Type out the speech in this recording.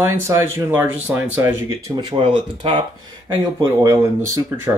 Line size, you enlarge this line size, you get too much oil at the top, and you'll put oil in the supercharger.